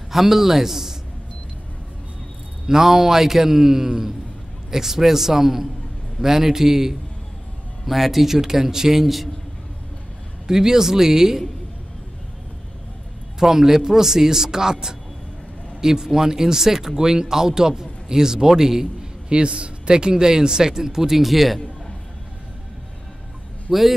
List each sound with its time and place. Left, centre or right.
0.1 s speech: centre
2.6 s speech: centre
10.4 s speech: centre
13.4 s speech: centre
19.2 s speech: right; by 21.2 s centre
21.2 s speech: centre
23.7 s a man's voice: centre